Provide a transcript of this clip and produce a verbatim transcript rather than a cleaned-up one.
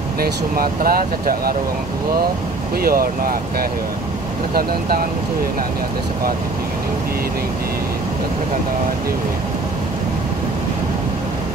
Ning Sumatera cedhak karo wong tua kuwi ya ana akeh ya. Tergantung tanganmu dhewe nek niate saka ati ning ndi ning ndi, tergantung awake dhewe.